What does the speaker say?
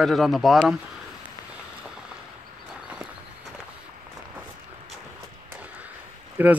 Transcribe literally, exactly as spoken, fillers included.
On the bottom. It has